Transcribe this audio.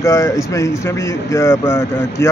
इसमें भी किया।